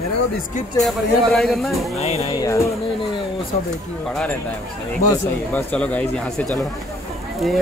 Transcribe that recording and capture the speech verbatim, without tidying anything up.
मेरे को बिस्किट चाहिए पर ये ट्राई करना है। नहीं नहीं यार, नहीं नहीं, वो सब एक ही पड़ा रहता है, वो सब एक बस। जैसा ही है। बस चलो गाइस, यहाँ से चलो। ये।